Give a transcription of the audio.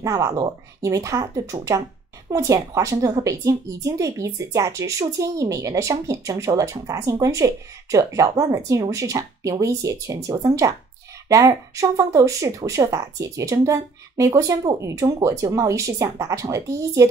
纳瓦罗，因为他的主张。目前，华盛顿和北京已经对彼此价值数千亿美元的商品征收了惩罚性关税，这扰乱了金融市场，并威胁全球增长。然而，双方都试图设法解决争端。美国宣布与中国就贸易事项达成了第一阶。